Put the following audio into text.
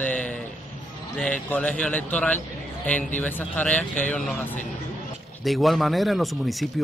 Del colegio electoral en diversas tareas que ellos nos asignan. De igual manera, en los municipios